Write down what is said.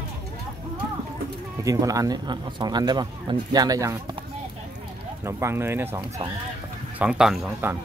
ไปกินคนละอันนี้เอาสองอันได้ป่ะมันย่างได้ยัง ขนมปังเนยเนี่ยสองตอนสองตอน